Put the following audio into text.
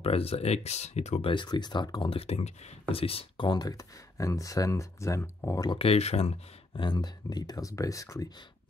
Press the X, it will basically start contacting this contact and send them our location and details basically.